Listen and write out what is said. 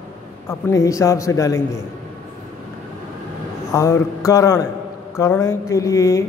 अपने हिसाब से डालेंगे। और कर्ण के लिए।